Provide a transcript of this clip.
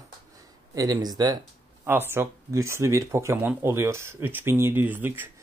Elimizde az çok güçlü bir Pokemon oluyor. 3700'lük.